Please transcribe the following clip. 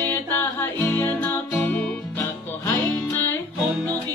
ʻe taha ʻia nautolu, ka ko hai naʻe hono.